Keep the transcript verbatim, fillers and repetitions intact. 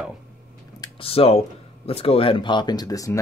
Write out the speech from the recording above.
So let's go ahead and pop into this.